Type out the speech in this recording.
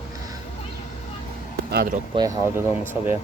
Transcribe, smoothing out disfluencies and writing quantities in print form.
Adrok pojechał do domu sobie.